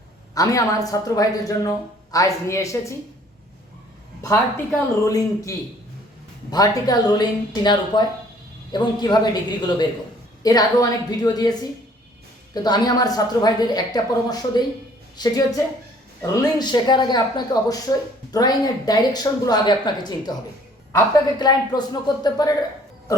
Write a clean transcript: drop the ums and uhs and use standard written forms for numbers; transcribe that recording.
আমি আমার ছাত্র ভাইদের জন্য আজ নিয়ে এসেছি ভার্টিক্যাল রুলিং কি, ভার্টিক্যাল রুলিং চেনার উপায় এবং কিভাবে ডিগ্রিগুলো বের করব। এর আগেও অনেক ভিডিও দিয়েছি, কিন্তু আমি আমার ছাত্র ভাইদের একটা পরামর্শ দিই, সেটি হচ্ছে রুলিং শেখার আগে আপনাকে অবশ্যই ড্রয়িংয়ের ডাইরেকশনগুলো আগে আপনাকে চিনতে হবে। আপনাকে ক্লায়েন্ট প্রশ্ন করতে পারে।